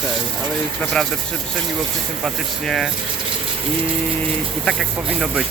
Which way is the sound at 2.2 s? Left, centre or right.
Centre.